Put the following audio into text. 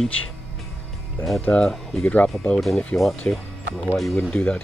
Beach that you could drop a boat in if you want to. I don't know why you wouldn't do that.